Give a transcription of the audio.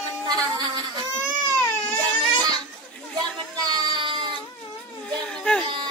Menang. Dia menang. Dia menang. Dia menang.